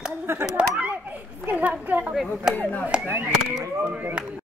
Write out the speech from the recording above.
Okay, enough. Thank you.